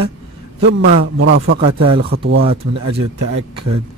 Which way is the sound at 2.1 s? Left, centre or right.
Right.